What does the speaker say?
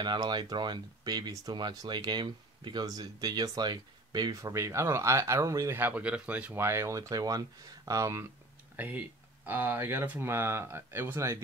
And I don't like throwing babies too much late game because they just like baby for baby. I don't know. I don't really have a good explanation why I only play one. I got it from it was an idea.